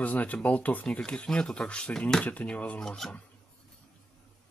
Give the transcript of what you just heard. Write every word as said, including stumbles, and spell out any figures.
Вы знаете, болтов никаких нету, так что соединить это невозможно.